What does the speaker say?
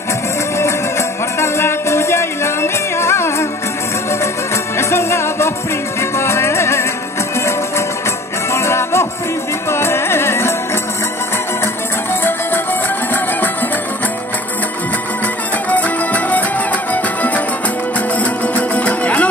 Faltan la tuya y la mía, que son las dos principales, que son las dos principales. Ya no.